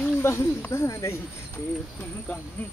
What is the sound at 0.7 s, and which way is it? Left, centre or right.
Speech, left.